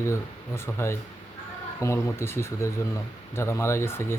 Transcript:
অসহায় কোমলমতি শিশুদের জন্য যারা মারা গেছে।